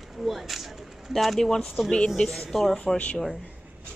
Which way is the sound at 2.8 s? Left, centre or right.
Left.